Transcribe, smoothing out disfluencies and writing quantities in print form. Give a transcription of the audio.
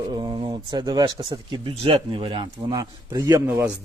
Ну, це ДВшка все-таки бюджетний варіант. Вона приємно вас.